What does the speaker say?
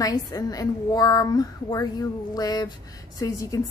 Nice and warm where you live. So as you can